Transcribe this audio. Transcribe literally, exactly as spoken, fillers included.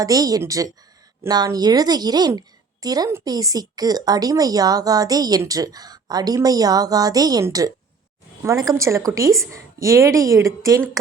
என்று. நான் எழுதுகிறேன் திறன்பேசிக்கு அடிமையாகாதே என்று, அடிமையாகாதே என்று. வணக்கம் செல்லக்குட்டீஸ். ஏடு எடுத்தேன்.